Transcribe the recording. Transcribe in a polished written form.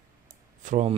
From